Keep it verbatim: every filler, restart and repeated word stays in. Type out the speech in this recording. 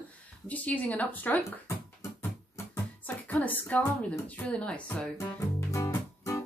I'm just using an upstroke. It's like a kind of ska rhythm. It's really nice. So.